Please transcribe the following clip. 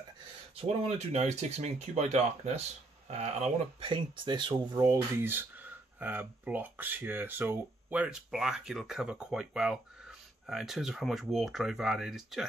So what I want to do now is take some Incubi Darkness, and I want to paint this over all these blocks here. So where it's black, it'll cover quite well. In terms of how much water I've added, it's just